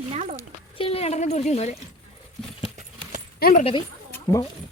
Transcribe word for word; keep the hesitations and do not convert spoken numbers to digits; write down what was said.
ചില രണ്ടെണ്ണം പൊറിച്ചു പോലെ ഞാൻ പറട്ടെ.